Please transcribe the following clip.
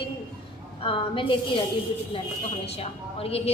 मैं लेती रहती हूँ ब्यूटी ब्लेंडर को हमेशा। और ये।